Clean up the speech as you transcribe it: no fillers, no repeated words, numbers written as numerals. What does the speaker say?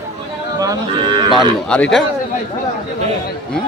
52। আর এটা?